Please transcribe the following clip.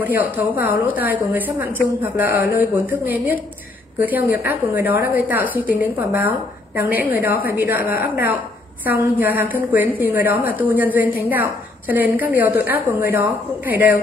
Một hiệu thấu vào lỗ tai của người sắp mạng chung hoặc là ở nơi bổn thức nghe biết. Cứ theo nghiệp ác của người đó đã gây tạo suy tính đến quả báo, đáng lẽ người đó phải bị đọa vào ác đạo. Song nhờ hàng thân quyến vì người đó mà tu nhân duyên thánh đạo, cho nên các điều tội ác của người đó cũng thảy đều.